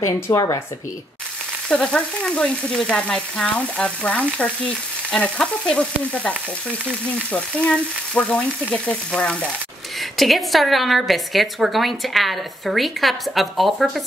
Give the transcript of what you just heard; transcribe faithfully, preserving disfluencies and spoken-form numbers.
Into our recipe. So the first thing I'm going to do is add my pound of ground turkey and a couple tablespoons of that poultry seasoning to a pan. We're going to get this browned up. To get started on our biscuits, we're going to add three cups of all-purpose